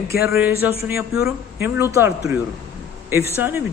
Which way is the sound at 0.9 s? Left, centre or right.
Centre.